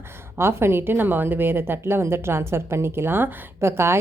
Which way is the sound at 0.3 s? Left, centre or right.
Right.